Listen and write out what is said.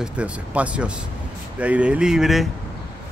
Estos espacios de aire libre.